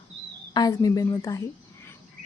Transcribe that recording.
आज मी बनवत आहे.